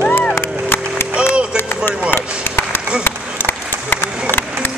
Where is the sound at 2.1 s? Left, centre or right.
Left.